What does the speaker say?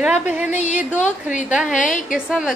मेरा बहन ने ये दो खरीदा है, कैसा लगा?